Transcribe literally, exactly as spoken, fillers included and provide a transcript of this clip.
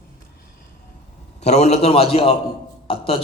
खरं म्हटलं तर माझी आत्ता.